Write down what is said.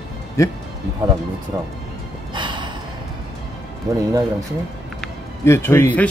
예? 이 바닥 루트라고. 너네 이낙이랑 친해? 예, 저희.